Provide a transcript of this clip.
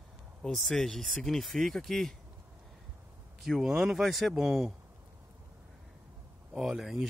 Ou seja, isso significa que o ano vai ser bom. Olha, em